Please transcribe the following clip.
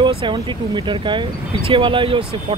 वो 72 मीटर का है, पीछे वाला जो।